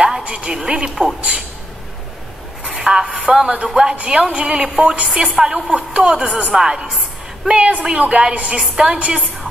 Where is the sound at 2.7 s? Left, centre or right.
Right.